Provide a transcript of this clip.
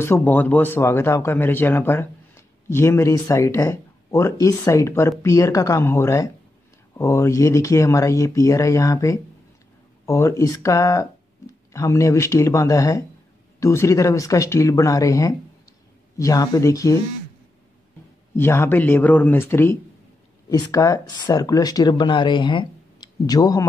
दोस्तों बहुत बहुत स्वागत है आपका मेरे चैनल पर। ये मेरी साइट है और इस साइट पर पियर का काम हो रहा है। और ये देखिए हमारा ये पियर है यहाँ पे, और इसका हमने अभी स्टील बांधा है, दूसरी तरफ इसका स्टील बना रहे हैं। यहाँ पे देखिए, यहाँ पे लेबर और मिस्त्री इसका सर्कुलर स्टील बना रहे हैं। जो हम।